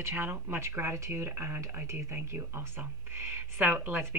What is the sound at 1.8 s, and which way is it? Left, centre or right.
Speech, right.